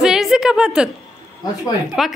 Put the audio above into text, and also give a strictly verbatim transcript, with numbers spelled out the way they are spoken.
Gözlerinizi kapatın. Açmayın. Bak.